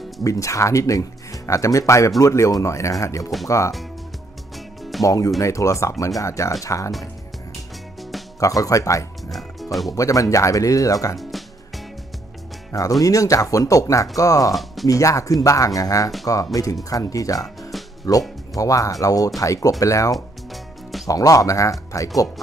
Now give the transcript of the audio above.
บินช้านิดนึงอาจจะไม่ไปแบบรวดเร็วหน่อยนะฮะเดี๋ยวผมก็ มองอยู่ในโทรศัพท์มันก็อาจจะช้าหน่อย ก็ค่อยๆไปนะฮะผมก็จะบรรยายไปเรื่อยๆแล้วกัน ตรงนี้เนื่องจากฝนตกหนักก็มีหญ้าขึ้นบ้างนะฮะก็ไม่ถึงขั้นที่จะ รกเพราะว่าเราไถกลบไปแล้ว2รอบนะฮะไถกลบ